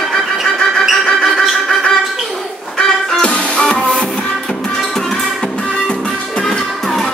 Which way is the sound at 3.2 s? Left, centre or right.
Left.